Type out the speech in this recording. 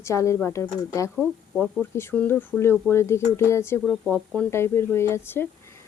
চালের বাটার। দেখো পরপর কি সুন্দর ফুলে উপরের দিকে উঠে যাচ্ছে, পুরো পপকর্ন টাইপের হয়ে যাচ্ছে।